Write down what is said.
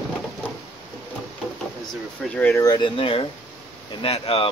There's the refrigerator right in there, and that